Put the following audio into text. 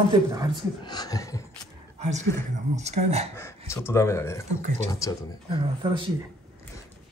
テープで貼り付けた。貼り付けたけど、もう使えない。ちょっとダメだね。こうなっちゃうとね。だから新しい。